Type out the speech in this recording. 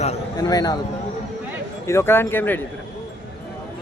84. ఇది ఒక్కదానికి ఏం రేట్ చెప్పారు?